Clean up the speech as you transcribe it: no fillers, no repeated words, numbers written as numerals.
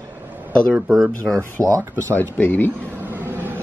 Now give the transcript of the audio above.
Other burbs in our flock besides Baby.